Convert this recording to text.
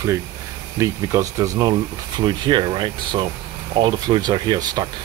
Fluid leak because there's no fluid here, right? So all the fluids are here stuck.